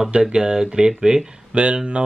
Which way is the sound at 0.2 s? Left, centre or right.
Right.